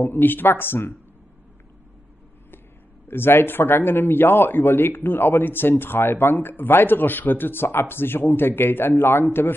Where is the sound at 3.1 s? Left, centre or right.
Left.